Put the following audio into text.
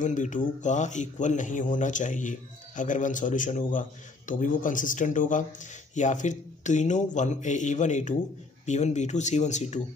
B2 का equal नहीं होना चाहिए। अगर वन सॉल्यूशन होगा तो भी वो कंसिस्टेंट होगा, या फिर तीनों 1 a1 a2 b1 b2 c1 c2।